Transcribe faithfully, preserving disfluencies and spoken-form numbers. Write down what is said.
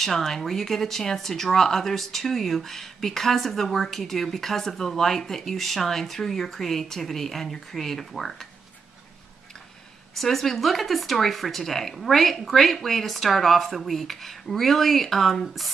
Shine, where you get a chance to draw others to you because of the work you do, because of the light that you shine through your creativity and your creative work. So as we look at the story for today, right, great way to start off the week, really um,